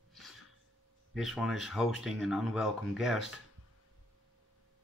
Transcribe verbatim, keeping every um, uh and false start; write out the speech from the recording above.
This one is hosting an unwelcome guest.